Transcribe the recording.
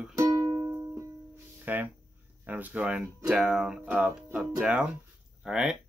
Okay, and I'm just going down, up, up, down. All right.